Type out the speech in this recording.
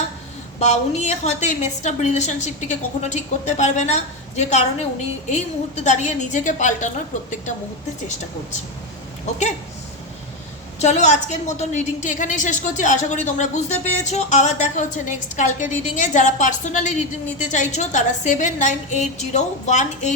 বা উনি হয়তো এই মেসড আপ রিলেশনশিপটিকে কখনো ঠিক করতে পারবে না, যে কারণে উনি এই মুহূর্তে দাঁড়িয়ে নিজেকে পাল্টানোর প্রত্যেকটা মুহূর্তে চেষ্টা করছে। ওকে, চলো আজকের মতন রিডিংটি এখানেই শেষ করছি। আশা করি তোমরা বুঝতে পেরেছো। আবার দেখা হচ্ছে নেক্সট কালকে রিডিংয়ে। যারা পার্সোনালি রিডিং নিতে চাইছো তারা 798018।